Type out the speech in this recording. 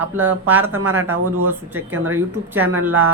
आपलं पार्थ मराठा वधू सूचक केंद्र यूट्यूब चॅनलला.